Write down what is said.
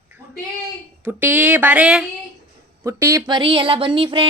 ಪುಟ್ಟಿ ಬಾರೆ, ಪುಟ್ಟಿ, ಪರಿ ಎಲ್ಲ ಬನ್ನಿ ಫ್ರೆಂಡ್.